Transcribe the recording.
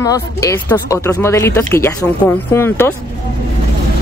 Estos otros modelitos que ya son conjuntos.